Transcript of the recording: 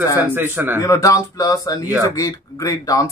Sensation hai. You know, Dance Plus, and he's a great, great dancer.